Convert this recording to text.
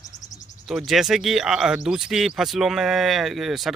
तो जैसे कि दूसरी फसलों में।